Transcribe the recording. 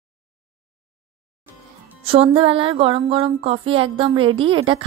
সন্ধেবেলার গরম গরম কফি একদম রেডি। এটা।